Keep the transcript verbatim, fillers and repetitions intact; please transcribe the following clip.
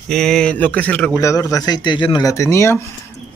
Eh, lo que es el regulador de aceite yo no la tenía.